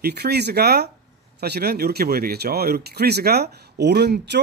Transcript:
이 crease가 사실은 이렇게 보여야 되겠죠. 이렇게 crease가 오른쪽.